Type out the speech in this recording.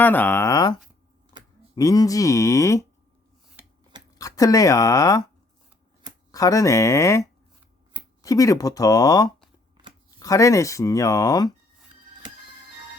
하나, 민지, 카틀레야, 카르네, TV 리포터, 카렌의 신념.